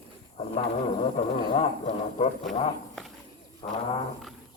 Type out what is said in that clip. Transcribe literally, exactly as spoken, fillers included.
อันบ้านนี้นี่ตัวนี้เนาะเป็นมาจบเนาะ อ่า